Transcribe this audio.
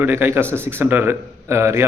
கை காசு 600 ரியால்.